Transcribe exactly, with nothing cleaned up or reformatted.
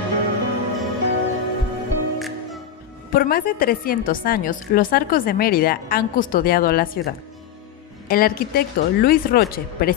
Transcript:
Por más de trescientos años, los Arcos de Mérida han custodiado la ciudad. El arquitecto Luis Roche,